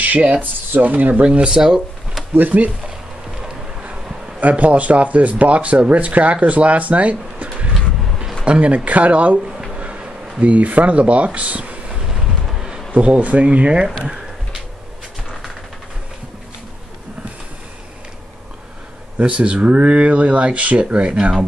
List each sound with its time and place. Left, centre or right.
0.0 s speech: right
1.2 s speech: right
1.5 s speech: centre
2.3 s speech: right
3.8 s speech: right
7.4 s vehicle: right
8.5 s speech: right
9.5 s a sound: centre
9.8 s bee: right
10.4 s speech: right
12.1 s vehicle: centre
12.9 s speech: right
14.0 s a sound: centre
19.1 s speech: right